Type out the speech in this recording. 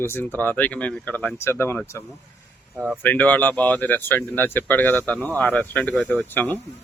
చూసిన తర్వాత ఇక మేము ఇక్కడ లంచ్ చేద్దామని వచ్చాము. ఫ్రెండ్ వాళ్ళ బావది రెస్టారెంట్ ఇందా చెప్పాడు కదా తను, ఆ రెస్టారెంట్కి అయితే వచ్చాము.